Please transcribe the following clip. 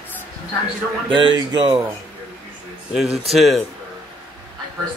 Sometimes you don't want to There you go. There's a tip.